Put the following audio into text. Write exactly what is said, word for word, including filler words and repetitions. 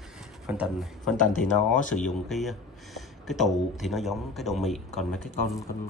Phân tần này, phân tần thì nó sử dụng cái cái tủ thì nó giống cái đồ Mỹ, còn mấy cái con con.